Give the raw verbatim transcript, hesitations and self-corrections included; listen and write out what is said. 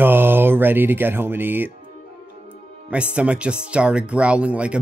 So ready to get home and eat. My stomach just started growling like a